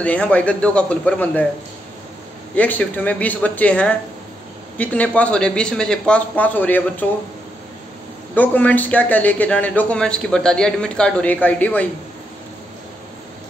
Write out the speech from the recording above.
रहे हैं भाई, गद्दों का फुल प्रबंध है। एक शिफ्ट में 20 बच्चे हैं, कितने पास हो रहे हैं? 20 में से पास 5 हो रहे हैं बच्चों। डॉक्यूमेंट्स क्या क्या लेके जाने, डॉक्यूमेंट्स की बता दिया, एडमिट कार्ड और एक आईडी भाई।